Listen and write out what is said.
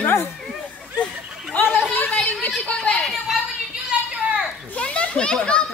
Oh, I didn't get to do it. Why would you do that to her? Can the kids go?